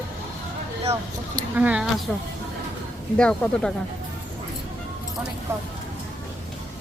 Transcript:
হ্যাঁ আসো, দাও কত টাকা? অনেক কম।